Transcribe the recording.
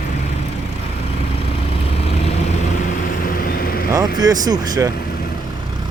A tu je suchsze.